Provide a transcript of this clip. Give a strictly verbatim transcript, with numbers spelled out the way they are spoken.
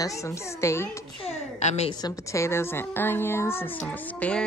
Some steak. I made some potatoes and onions and some asparagus.